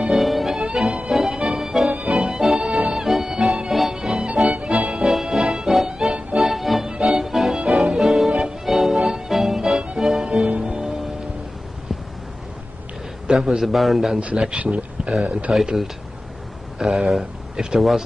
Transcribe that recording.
That was a barn dance selection entitled If There Was.